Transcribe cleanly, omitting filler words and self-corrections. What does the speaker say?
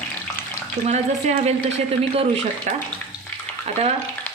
तुम्हाला जसे हवेल तसे तुम्ही करू शकता. आता.